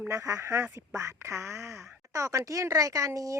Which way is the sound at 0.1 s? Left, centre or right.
Right.